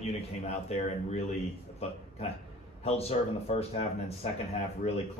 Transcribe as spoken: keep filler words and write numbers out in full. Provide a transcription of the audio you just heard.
Unit came out there and really kind of held serve in the first half, and then second half really.